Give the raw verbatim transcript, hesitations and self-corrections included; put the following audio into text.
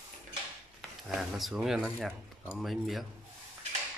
À, nó xuống cho nó nhặt có mấy miếng.